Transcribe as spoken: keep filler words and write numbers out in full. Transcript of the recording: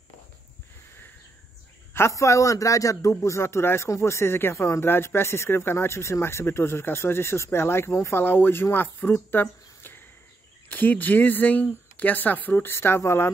Rafael Andrade, Adubos Naturais, com vocês aqui, Rafael Andrade. Peço se inscreva no canal, ative o sininho, marque receber todas as notificações, deixe seu super like. Vamos falar hoje de uma fruta que dizem que essa fruta estava lá.